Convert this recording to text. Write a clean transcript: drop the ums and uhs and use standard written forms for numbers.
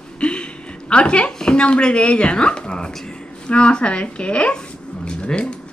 Ok, el nombre de ella, ¿no? Ah, sí. Vamos a ver qué es. André.